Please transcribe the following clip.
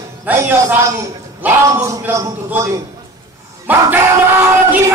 Na ia sangi, lambusu'pi labattu tojeng. Makkana maki